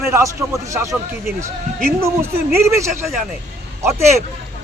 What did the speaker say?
রাষ্ট্রপতি শাসন কী জিনিস, হিন্দু মুসলিম নির্বিশেষে জানে। অতএব